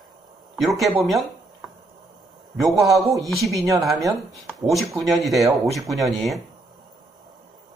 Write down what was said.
이렇게 보면 요거하고 22년 하면 59년이 돼요. 59년이.